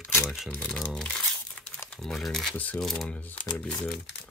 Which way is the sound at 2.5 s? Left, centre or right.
Left.